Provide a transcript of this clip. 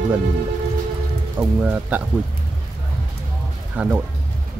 Vườn ông Tạ Huỳnh, Hà Nội.